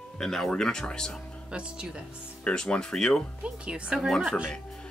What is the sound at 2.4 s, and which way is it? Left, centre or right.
Speech, centre.